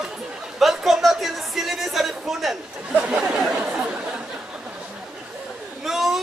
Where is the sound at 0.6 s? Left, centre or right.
Centre.